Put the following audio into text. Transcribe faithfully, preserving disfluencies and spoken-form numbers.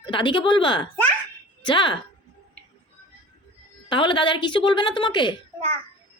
দাদিকে বলবা? যা। তাহলে দাদা আর কিছু বলবে না তোমাকে? না।